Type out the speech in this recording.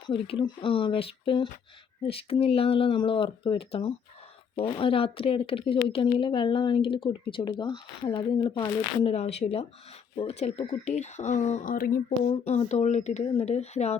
ഒരിക്കലും വിശക്കുന്നില്ല എന്നുള്ളത് നമ്മൾ ഉറപ്പ് വരുത്തണം. അപ്പോൾ രാത്രി ഇടയ്ക്കിടയ്ക്ക് ചോദിക്കുകയാണെങ്കിൽ വെള്ളം വേണമെങ്കിൽ കുടിപ്പിച്ച് കൊടുക്കുക, അല്ലാതെ നിങ്ങൾ പാൽ കൊടുക്കേണ്ട ഒരു ആവശ്യമില്ല. അപ്പോൾ ചിലപ്പോൾ കുട്ടി ഉറങ്ങിപ്പോവും തോളിലിട്ടിട്ട്, എന്നിട്ട്.